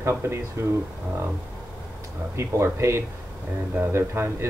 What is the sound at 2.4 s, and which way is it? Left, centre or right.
A man's voice, right.